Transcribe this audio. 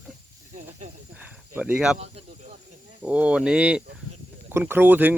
สวัสดีครับ โอ้วันนี้ คุณครูถึง